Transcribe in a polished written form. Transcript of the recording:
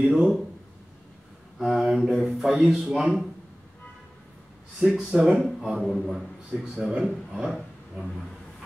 0 and 5 is 1, 6 7 or 1 1, 6 7 or 1 1.